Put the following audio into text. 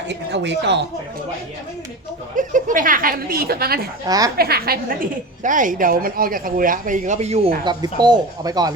เอาเวกต่อ ไปหาใครคนนั้นดีสุดมากัน ฮะ ไปหาใครคนนั้นดี ได้เดี๋ยวมันออกจากคากุระไปก็ไปอยู่กับดิปโป้เอาไปก่อน